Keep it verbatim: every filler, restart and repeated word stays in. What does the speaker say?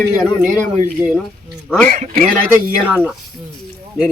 ఇయ్యను, నేనేం ఇది చేయను, ఆ? నేనైతే ఇయ్యను అన్న. నేను.